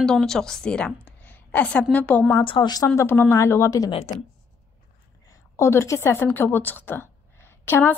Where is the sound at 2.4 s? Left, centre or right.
Left.